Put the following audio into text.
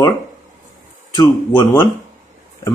211.